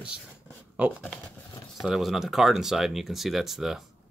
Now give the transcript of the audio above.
Oh, so there was another card inside, and you can see that's the